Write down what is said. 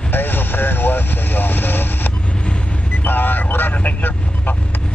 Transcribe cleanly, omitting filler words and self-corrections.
Hazelton, west of Yondo. Roger, thank you, sir.